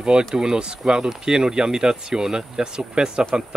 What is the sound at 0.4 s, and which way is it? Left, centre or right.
Speech, right.